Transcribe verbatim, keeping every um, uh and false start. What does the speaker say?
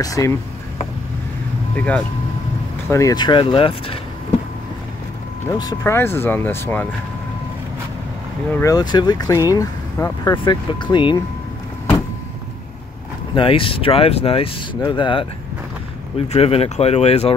Seem they got plenty of tread left. No surprises on this one. You know, relatively clean. Not perfect, but clean. Nice. Drives nice. Know that. We've driven it quite a ways already.